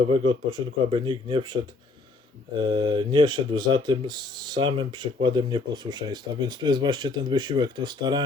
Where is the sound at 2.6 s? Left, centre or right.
Centre.